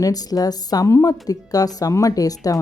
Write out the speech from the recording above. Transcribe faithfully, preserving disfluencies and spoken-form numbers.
மினிட்ஸில் செம்ம திக்காக செம்ம டேஸ்ட்டாக.